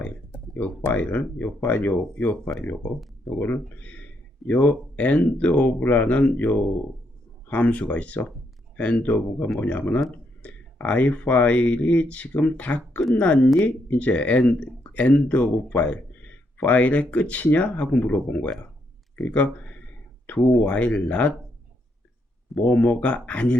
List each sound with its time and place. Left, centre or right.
0.0 s a sound: left
0.9 s speech: left
20.4 s speech: centre
20.7 s speech: left
22.5 s speech: left